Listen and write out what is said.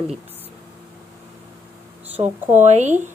Lips. So, Koi.